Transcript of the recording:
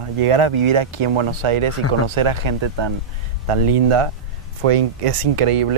Llegar a vivir aquí en Buenos Aires y conocer a gente tan, tan linda es increíble.